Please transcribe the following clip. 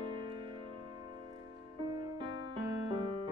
(no speech)